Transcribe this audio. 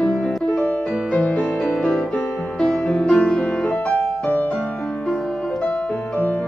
(no speech)